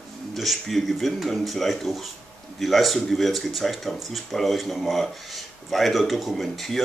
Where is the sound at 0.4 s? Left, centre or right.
Centre.